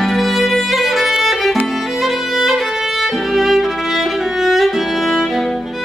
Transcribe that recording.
(no speech)